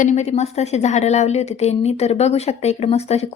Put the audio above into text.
आणि मध्ये मस्त असे झाडं लावली होती त्यांनी. तर बघू शकता इकडे मस्त असे.